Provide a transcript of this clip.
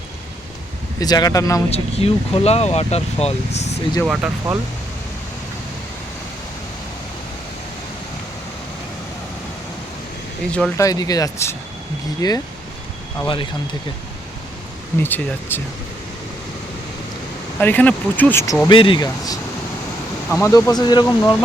এই জায়গাটার নাম হচ্ছে কিউখোলা ওয়াটারফলস। এই যে ওয়াটারফল, এই জলটা এদিকে যাচ্ছে, গিয়ে আবার এখান থেকে নিচে যাচ্ছে। আর এখানে প্রচুর স্ট্রবেরি গাছ। আমাদের ওপাশে যেরকম নর্মাল।